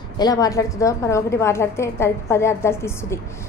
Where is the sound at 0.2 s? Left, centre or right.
Centre.